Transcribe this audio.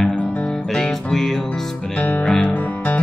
These wheels spinning round.